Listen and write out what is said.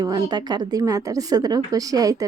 ಅಂತ ಕರೆದು ಮಾತಾಡಿಸಿದ್ರು. ಖುಷಿ ಆಯಿತು.